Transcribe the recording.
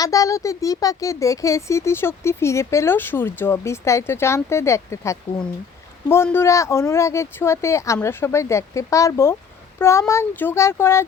আদালতে দীপাকে দেখে স্মৃতিশক্তি ফিরে পেল সূর্য। বিস্তারিত জানতে দেখতে থাকুন। বন্ধুরা, অনুরাগের ছোঁয়াতে আমরা সবাই দেখতে পারবো প্রমাণ জোগাড় করার।